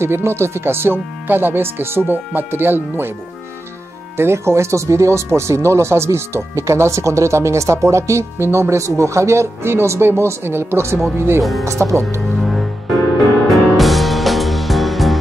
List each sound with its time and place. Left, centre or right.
0.0 s speech: right
4.2 s speech: right
12.4 s music: centre